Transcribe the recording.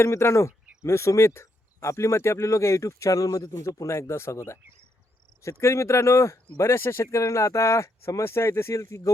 मित्रांनो, मी सुमित, आपली माती आपले लोक या यूट्यूब चॅनलमध्ये तुमचं पुन्हा एकदा स्वागत आहे. शेतकरी मित्रांनो, बऱ्याचशा शेतकऱ्यांना आता समस्या येत असेल की गहू.